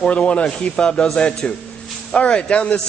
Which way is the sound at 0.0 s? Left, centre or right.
Left.